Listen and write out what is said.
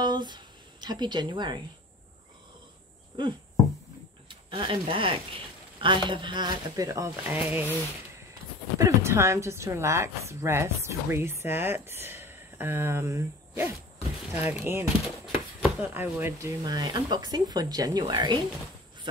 Happy January. I am back. I have had a bit of a time just to relax, rest, reset. Yeah, dive in. Thought I would do my unboxing for January.